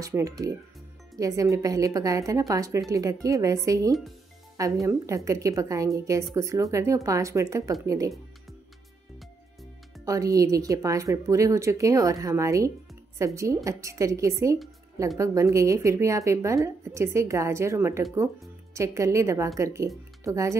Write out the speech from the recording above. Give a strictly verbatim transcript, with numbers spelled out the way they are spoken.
Minute के लिए। जैसे हमने पहले पकाया था ना पाँच मिनट के लिए ढक के, वैसे ही अभी हम ढक करके पकाएंगे। गैस को स्लो कर दें और पाँच मिनट तक पकने दें। और ये देखिए पाँच मिनट पूरे हो चुके हैं और हमारी सब्जी अच्छी तरीके से लगभग बन गई है। फिर भी आप एक बार अच्छे से गाजर और मटर को चेक कर लें दबा करके। तो गाजर।